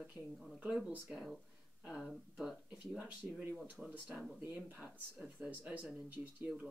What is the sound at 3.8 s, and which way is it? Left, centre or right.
Speech, centre.